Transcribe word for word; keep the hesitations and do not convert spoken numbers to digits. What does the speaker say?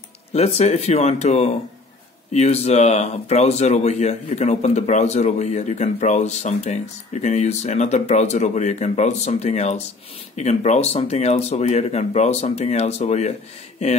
Let's say if you want to use a browser over here, you can open the browser over here, you can browse some things. You can use another browser over here, you can browse something else. You can browse something else over here, you can browse something else over here.